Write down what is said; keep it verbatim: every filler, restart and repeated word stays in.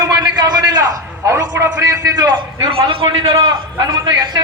ಮಾಡ್ಲಿಕ್ಕೆ ಆಗೋದಿಲ್ಲ. ಅವರು ಕೂಡ ಫ್ರೀ ಇರ್ತಿದ್ರು. ಇವ್ರು ಮಲ್ಕೊಂಡಿದ್ದಾರೋ ಅನ್ನುವಂತ ಎಚ್ಚರಿಕೆ.